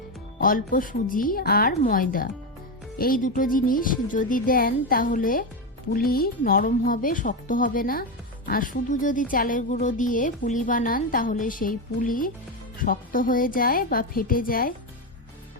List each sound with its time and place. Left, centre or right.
0.3 s speech: left